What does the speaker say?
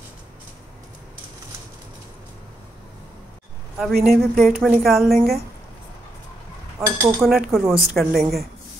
अब इन्हें भी प्लेट में निकाल लेंगे और कोकोनट को रोस्ट कर लेंगे।